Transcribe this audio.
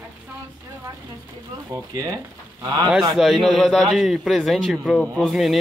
Aqui são os seus lá que nós pegou. Qual que é? Ah, tá Mas isso aí nós vai dar de presente pros meninos.